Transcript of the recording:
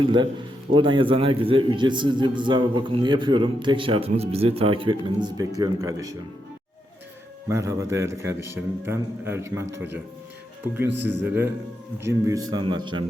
Oradan yazan herkese ücretsiz yıldızname bakımını yapıyorum. Tek şartımız bizi takip etmenizi bekliyorum kardeşlerim. Merhaba değerli kardeşlerim, ben Ercüment Hoca. Bugün sizlere cin büyüsünü anlatacağım.